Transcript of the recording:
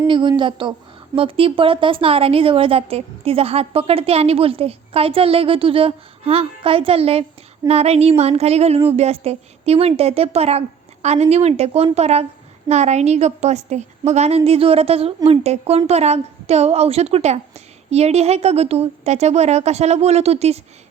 निघून जातो. मग ती पळतच नारायणीजवळ जाते, तिचा हात पकडते आणि बोलते, काय चाललंय गं तुझं? हां, काय चाललंय? नारायणी मान खाली घालून उभी असते. ती म्हणते, ते पराग. आनंदी म्हणते, कोण पराग? नारायणी गप्प असते. मग आनंदी जोरातच म्हणते, कोण पराग? ते औषध कुठे? येडी आहे का गं तू? त्याच्या बरं कशाला बोलत होतीस?